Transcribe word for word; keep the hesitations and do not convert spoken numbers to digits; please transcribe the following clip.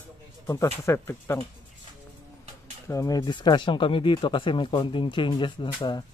Punta sa septic tank. So may discussion kami dito kasi may konting changes dun sa.